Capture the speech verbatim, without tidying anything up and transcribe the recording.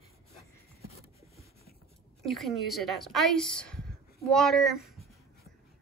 You can use it as ice, water.